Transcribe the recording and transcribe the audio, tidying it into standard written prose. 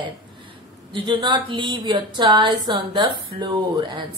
Do not leave your toys on the floor and